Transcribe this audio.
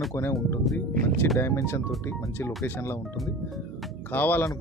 అనుకునే ఉంటుంది. మంచి డైమెన్షన్ తోటి మంచి లొకేషన్లో ఉంటుంది. కావాలను.